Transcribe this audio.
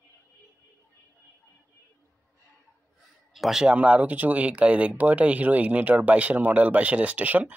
পাশে আমরা আরও কিছু গাড়ি দেখবো। এটা হিরো ইগনিটর 22-এর মডেল, 22-এর স্টেশন।